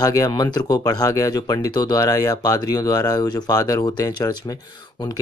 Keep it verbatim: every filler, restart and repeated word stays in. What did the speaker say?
गया, मंत्र को पढ़ा गया जो पंडितों द्वारा या पादरियों द्वारा, वो जो फादर होते हैं चर्च में, उनके।